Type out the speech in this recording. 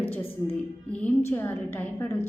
వచ్చేసింది, ఏం చేయాలి? టైఫాయిడ్.